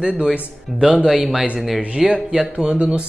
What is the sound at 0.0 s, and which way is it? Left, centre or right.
Speech, right.